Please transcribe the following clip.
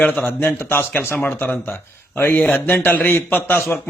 ಹೇಳ್ತಾರೆ 18 ತಾಸು ಕೆಲಸ ಮಾಡ್ತಾರಂತ. 18 ಅಲ್ರಿ, 20 ತಾಸು ವರ್ಕ್.